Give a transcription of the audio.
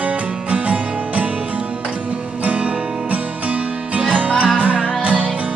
Goodbye.